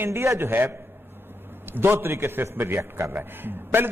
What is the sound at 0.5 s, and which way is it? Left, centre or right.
A man's voice, right.